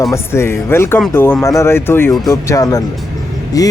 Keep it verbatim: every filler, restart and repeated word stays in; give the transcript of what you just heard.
నమస్తే, welcome to మన రైతు యూట్యూబ్ ఛానల్. ఈ.